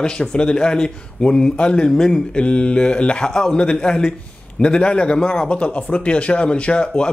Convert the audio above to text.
نشتم في النادي الأهلي ونقلل من اللي حققه النادي الأهلي. النادي الأهلي يا جماعة بطل افريقيا شاء من شاء.